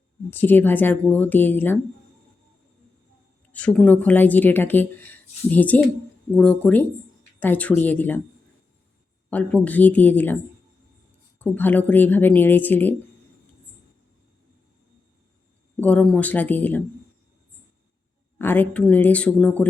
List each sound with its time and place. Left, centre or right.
0.3 s speech: centre
3.5 s speech: centre
9.3 s speech: centre
11.3 s speech: centre
15.8 s speech: centre
18.3 s speech: centre